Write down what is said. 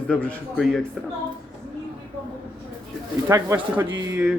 Dobrze, szybko i ekstra. I tak właśnie chodzi.